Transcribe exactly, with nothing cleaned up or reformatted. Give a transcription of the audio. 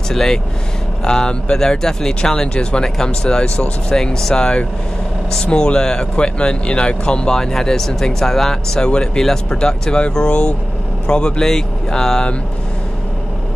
Italy. Um, but there are definitely challenges when it comes to those sorts of things. So smaller equipment, you know, combine headers and things like that. So would it be less productive overall? Probably. Um,